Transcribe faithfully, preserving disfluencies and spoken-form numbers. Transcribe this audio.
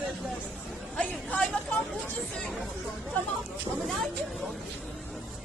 Hayır, kaymakam burada söylüyor. Tamam ama nerede?